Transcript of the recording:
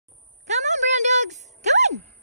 Come on, brown dogs. Come on.